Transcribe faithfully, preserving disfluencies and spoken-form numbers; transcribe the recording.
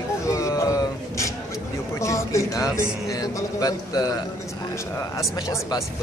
Uh, the opportunity enough, and but uh, uh, as much as possible.